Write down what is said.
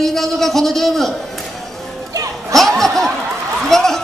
になるのか、このゲーム。素晴らしい。